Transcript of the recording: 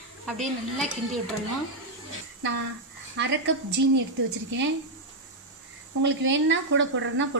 அப்படியே நல்லா கிண்டி விட்டுறணும். நான் அரை கப் ஜீனி எடுத்து வச்சுருக்கேன். உங்களுக்கு வேணும்னா கூட போடுறதுனா.